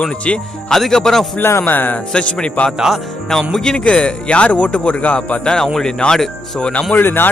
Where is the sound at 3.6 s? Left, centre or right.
Centre; by 5.3 s left.